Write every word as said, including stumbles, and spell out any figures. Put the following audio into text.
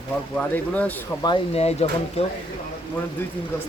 ভরপুর। আর এগুলো সবাই নেয় যখন কেউ মানে দুই তিন গজ।